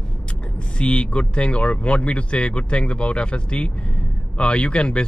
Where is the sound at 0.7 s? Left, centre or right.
Left.